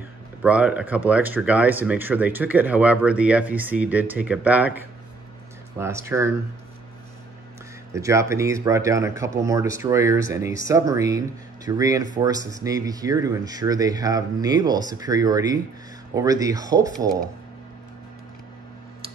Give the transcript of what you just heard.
Brought a couple extra guys to make sure they took it. However, the FEC did take it back last turn. The Japanese brought down a couple more destroyers and a submarine to reinforce this navy here to ensure they have naval superiority over the hopeful.